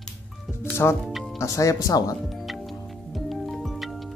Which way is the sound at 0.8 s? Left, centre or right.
Left.